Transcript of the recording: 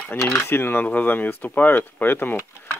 Они не сильно над глазами выступают, поэтому